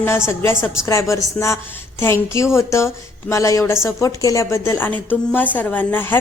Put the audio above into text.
सगळ्या सबस्क्रायबर्सना thank you होतं मला एवढा सपोर्ट केल्याबद्दल आणि तुम्हा सर्वांना.